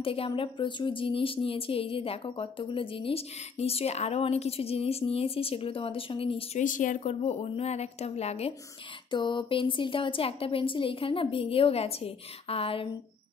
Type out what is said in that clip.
থেকে আমরা প্রচুর জিনিস নিয়েছি। এই যে দেখো কতগুলো জিনিস, নিশ্চয়ই আরও অনেক কিছু জিনিস নিয়েছি, সেগুলো তোমাদের সঙ্গে নিশ্চয়ই শেয়ার করব অন্য আর একটা ভ্লগে। তো পেন্সিলটা হচ্ছে একটা পেন্সিল এইখানে না ভেঙেও গেছে, আর।